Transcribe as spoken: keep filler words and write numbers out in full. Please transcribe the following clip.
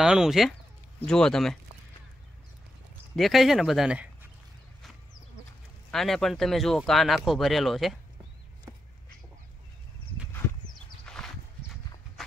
કાણું છે, જુઓ તમે, દેખાય છે ને બધાને? આને પણ તમે જુઓ, કાન આખો ભરેલો છે.